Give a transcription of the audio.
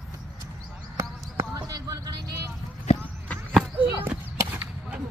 बहुत तेज बॉल करेंगे।